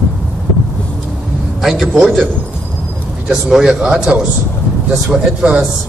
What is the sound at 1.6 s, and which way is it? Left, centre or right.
Speech, centre.